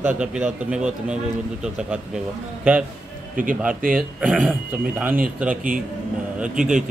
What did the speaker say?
च पिता त्वमेव त्वमेव बंधु च सखा त्वमेव। खैर, क्योंकि भारतीय संविधान इस तरह की रची गई थी।